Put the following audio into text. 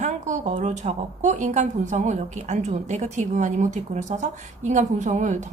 한국어로 적었고 인간 본성을 여기 안 좋은 negative한 이모티콘을 써서 인간 본성을.